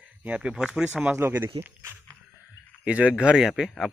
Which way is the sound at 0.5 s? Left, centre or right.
Centre.